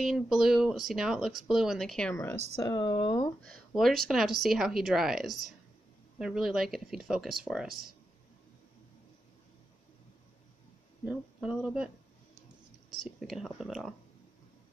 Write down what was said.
Green, blue. See, now it looks blue in the camera, so we're just going to have to see how he dries. I really like it if he'd focus for us. Nope, not a little bit. Let's see if we can help him at all.